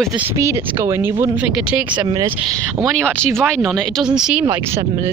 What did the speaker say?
With the speed it's going, you wouldn't think it takes 7 minutes, and when you're actually riding on it, it doesn't seem like 7 minutes.